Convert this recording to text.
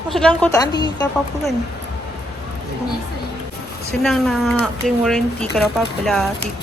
Masuk dalam kotak nanti kalau apa-apa kan. Senang nak claim warranty kalau apa-apa lah.